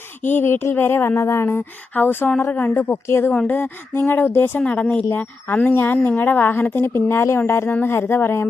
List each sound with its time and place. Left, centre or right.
0.2 s speech: left
4.6 s a woman's voice: centre
6.8 s speech: left